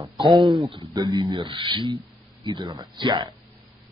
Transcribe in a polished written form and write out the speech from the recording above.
Rencontre de l'énergie et de la matière.